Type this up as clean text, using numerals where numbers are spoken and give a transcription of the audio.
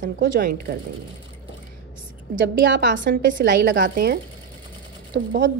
को जॉइंट कर देंगे। जब भी आप आसन पे सिलाई लगाते हैं तो बहुत